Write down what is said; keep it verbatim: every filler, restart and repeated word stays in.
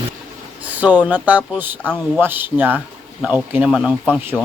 So natapos ang wash niya na okay naman ang function.